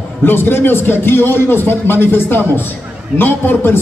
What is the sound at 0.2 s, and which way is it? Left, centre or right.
A man's voice, left.